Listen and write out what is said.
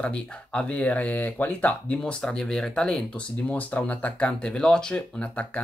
Di avere qualità, dimostra di avere talento, si dimostra un attaccante veloce, un attaccante